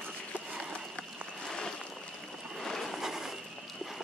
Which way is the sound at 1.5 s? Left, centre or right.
Centre.